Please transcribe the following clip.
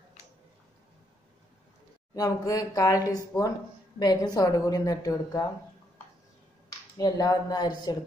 നമുക്ക് 1/4 teaspoon baking soda കൂടി ഒന്ന് ഇട്ട് കൊടുക്കാം. എല്ലാം ഒന്ന് അരിച്ചെടുക്കാം.